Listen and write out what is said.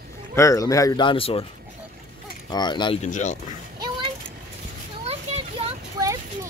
Here, let me have your dinosaur. All right, now you can jump. It wants to jump with me.